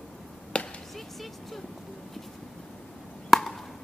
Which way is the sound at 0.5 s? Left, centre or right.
Left.